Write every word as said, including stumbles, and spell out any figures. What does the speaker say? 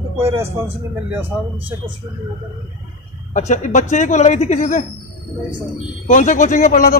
कोई रेस्पॉन्स नहीं मिल रहा साहब, उनसे कुछ भी नहीं होगा। अच्छा, बच्चे की कोई लड़ाई थी किसी से? नहीं सर। कौन से कोचिंग में पढ़ना था?